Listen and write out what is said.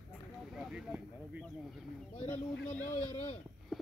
भाई लूज ना लो यार।